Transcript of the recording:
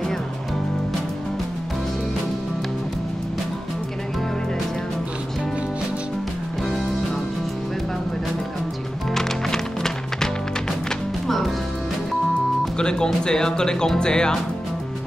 影，其实我今仔日约你来遮，嘛毋是想欲挽回咱的感情，嘛毋是想欲。阁咧讲这啊，阁咧讲这啊。